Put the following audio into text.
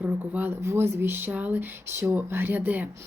Пророкували, возвіщали, що гряде.